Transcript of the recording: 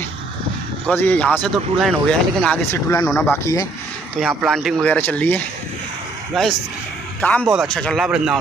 Because ये यहाँ से तो 2 लाइन हो गया है, लेकिन आगे से 2 लाइन होना बाकी है। तो यहाँ प्लांटिंग वगैरह चल रही है। गाइस काम बहुत अच्छा चल रहा है वृंदावन।